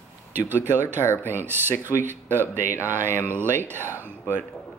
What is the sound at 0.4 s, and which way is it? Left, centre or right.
Speech, right.